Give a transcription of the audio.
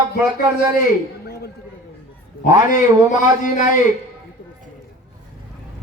बळकट झाली आणि उमाजी नाईक.